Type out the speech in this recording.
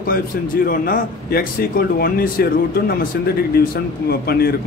Coefficient ஜீரோனா x equal to 1 is a ரூட்டுன்னு நம்ம synthetic division பண்ணியிருக்கோம்.